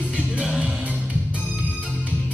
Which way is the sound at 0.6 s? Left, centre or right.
Right.